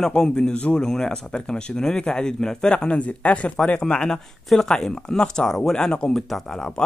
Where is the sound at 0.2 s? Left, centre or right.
Centre.